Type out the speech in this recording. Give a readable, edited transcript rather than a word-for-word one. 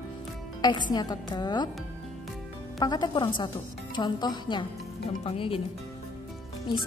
X-nya tetap, pangkatnya kurang 1. Contohnya, gampangnya gini.